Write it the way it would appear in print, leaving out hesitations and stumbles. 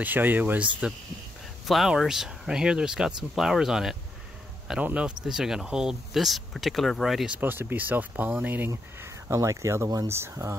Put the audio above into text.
To show you was the flowers right here. There's got some flowers on it. I don't know if these are going to hold. This particular variety is supposed to be self-pollinating, unlike the other ones.